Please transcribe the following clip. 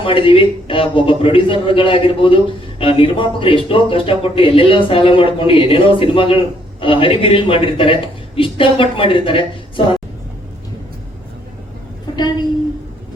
ಮಾಡಿದೀವಿ. ಒಬ್ಬ ಪ್ರೊಡ್ಯೂಸರ್ಗಳಾಗಿರ್ಬೋದು, ನಿರ್ಮಾಪಕರು ಎಷ್ಟೋ ಕಷ್ಟಪಟ್ಟು ಎಲ್ಲೆಲ್ಲೋ ಸಾಲ ಮಾಡ್ಕೊಂಡು ಏನೇನೋ ಸಿನಿಮಾಗಳು ಹರಿಬಿರಿಲ್ ಮಾಡಿರ್ತಾರೆ, ಇಷ್ಟಪಟ್ಟು ಮಾಡಿರ್ತಾರೆ. ಸೊ ಪುಟಾಣಿ.